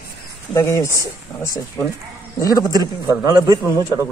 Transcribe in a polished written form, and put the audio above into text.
இந்த கையை வச்சு நல்லா ஸ்ட்ரெச் பண்ணி இந்த இடுப்பு திருப்பி பாரு. நல்லா பீட் பண்ணும்போது.